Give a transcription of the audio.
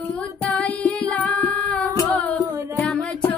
सुतैला हो राम।